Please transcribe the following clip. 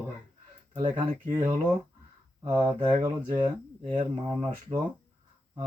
হয়। তাহলে এখানে কি হলো? দেখা গেল যে এর মান আসলো।